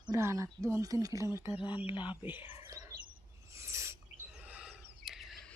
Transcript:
रानात 2-3 किलोमीटर रान लांब आहे.